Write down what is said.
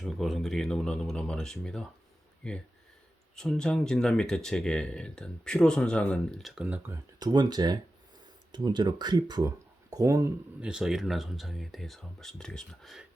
고생들이 너무나 너무나 많으십니다. 예. 손상 진단 및 대책에 일단 피로 손상은 끝났고요. 두 번째로 creep, 고온에서 일어난 손상에 대해서 말씀드리겠습니다.